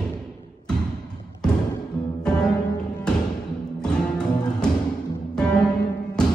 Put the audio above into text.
(no speech)